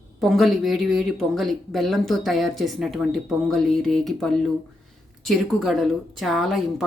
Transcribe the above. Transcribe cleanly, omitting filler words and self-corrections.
పొంగలి, వేడి వేడి పొంగలి, బెల్లంతో తయారు చేసినటువంటి పొంగలి, రేగిపళ్ళు, చెరుకు గడలు చాలా ఇంపార్టెంట్.